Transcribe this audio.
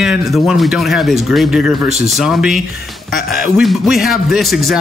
And the one we don't have is Gravedigger versus Zombie. We have this exact